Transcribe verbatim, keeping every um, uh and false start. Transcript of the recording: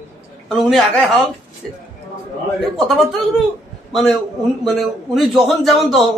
মানে উনি একাই হাওয়া খাচ্ছে। এই কথাবার্তাগুলো মানে মানে উনি যখন যেমন তখন।